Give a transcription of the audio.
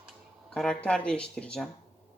Karakter değiştireceğim.